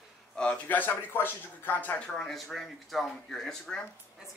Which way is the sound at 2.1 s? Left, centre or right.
Centre.